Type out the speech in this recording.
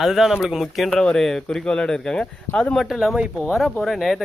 அதுதான் நம்மளுக்கு முக்கியன்ற ஒரு குறிக்கோளோடு இருக்காங்க. அது மட்டும் இல்லாமல் இப்போ வர போகிற நேரத்தை.